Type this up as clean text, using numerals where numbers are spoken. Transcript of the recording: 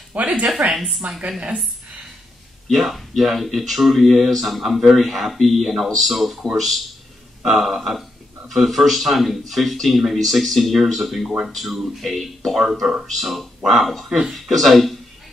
What a difference, my goodness. Yeah, it truly is. I'm very happy, and also, of course, for the first time in 15, maybe 16 years, I've been going to a barber. So, wow, because I